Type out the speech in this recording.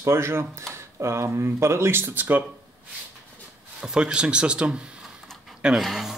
Exposure, but at least it's got a focusing system and a